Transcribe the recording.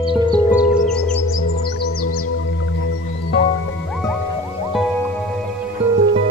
(no speech)